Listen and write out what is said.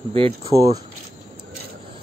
Bed 4।